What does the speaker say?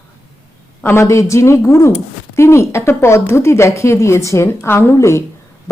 আমাদের যিনি গুরু তিনি একটা পদ্ধতি দেখিয়ে দিয়েছেন, আঙুলে।